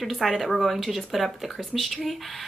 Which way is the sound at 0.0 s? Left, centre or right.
Centre.